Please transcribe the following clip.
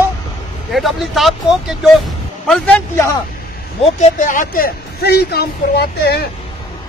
AW साहब को कि जो प्रेजेंट यहाँ मौके पे आके सही काम करवाते हैं।